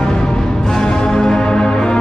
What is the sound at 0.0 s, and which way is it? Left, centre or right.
Music, centre.